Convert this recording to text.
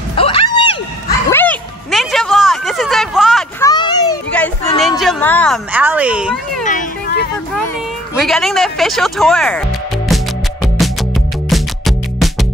Oh, Allie! Wait! Ninja vlog! This is a vlog! Hi! You guys, the Ninja mom, Allie. Thank you for coming. We're getting the official tour.